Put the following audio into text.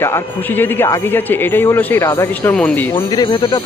আর খুশি যেদিকে আগে যাচ্ছে, এটাই হলো সেই রাধাকৃষ্ণর মন্দির। মন্দিরের ভেতরটা।